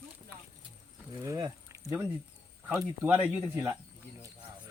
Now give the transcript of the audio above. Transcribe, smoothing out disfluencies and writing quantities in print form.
เออ เดี๋ยวมันสิเขาสิตัวได้อยู่จังสิละ